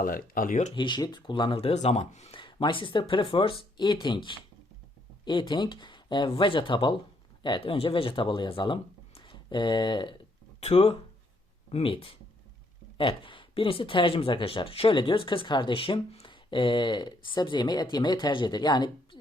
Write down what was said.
alıyor. He, she, it kullanıldığı zaman. My sister prefers eating vegetable. Evet, önce vegetable yazalım. To meat. Evet. Birincisi tercihimiz arkadaşlar. Şöyle diyoruz. Kız kardeşim sebze yemeyi et yemeyi tercih eder. Yani.